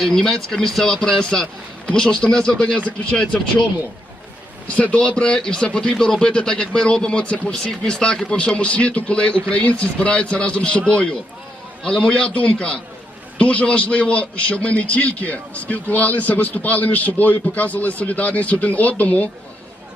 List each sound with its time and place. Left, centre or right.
0.0 s speech: centre
4.8 s a man's voice: left